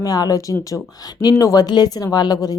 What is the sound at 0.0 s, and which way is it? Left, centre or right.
Speech, left.